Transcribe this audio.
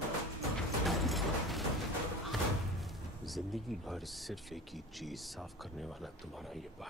जिंदगी भर सिर्फ एक ही चीज साफ करने वाला तुम्हारा ये भाई।